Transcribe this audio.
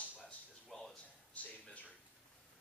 West, as well as Save Misery.